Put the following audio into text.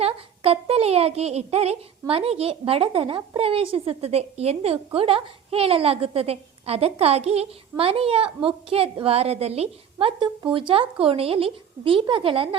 ಕತ್ತಲೆಯಾಗಿ ಇಟ್ಟರೆ ಮನೆಗೆ ಬಡತನ ಪ್ರವೇಶಿಸುತ್ತದೆ ಎಂದು ಕೂಡ ಹೇಳಲಾಗುತ್ತದೆ. ಅದಕ್ಕಾಗಿ ಮನೆಯ ಮುಖ್ಯ ದ್ವಾರದಲ್ಲಿ ಮತ್ತು ಪೂಜಾ ಕೋಣೆಯಲ್ಲಿ ದೀಪಗಳನ್ನು.